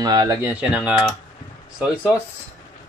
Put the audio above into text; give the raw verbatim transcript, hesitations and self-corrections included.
Uh, lagyan siya ng uh, soy sauce.